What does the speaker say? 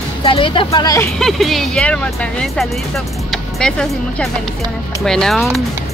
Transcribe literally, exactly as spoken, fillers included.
Saluditos para Guillermo también, saluditos, besos y muchas bendiciones. Bueno.